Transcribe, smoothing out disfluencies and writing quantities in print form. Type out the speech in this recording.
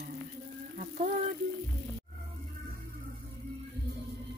អរគុណ។